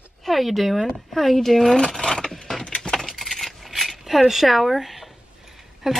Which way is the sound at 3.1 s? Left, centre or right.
Centre.